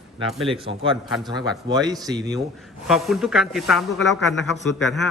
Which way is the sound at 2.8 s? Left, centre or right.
Centre.